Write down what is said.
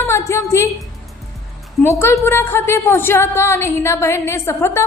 માધ્યમથી મોકલપુરા ખાતે પહોંચ્યા હતા અને હિનાબહેનને સફળતા.